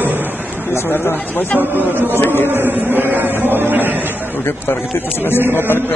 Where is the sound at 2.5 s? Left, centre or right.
Right.